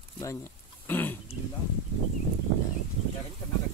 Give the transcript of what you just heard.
Banyak. Nah,